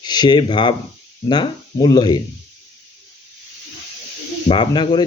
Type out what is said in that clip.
সে ভাবনা মূল্যহীন। ভাবনা করে।